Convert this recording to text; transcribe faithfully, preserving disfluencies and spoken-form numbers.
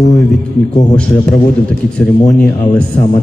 Від нікого, що я проводив такі церемонії, але саме.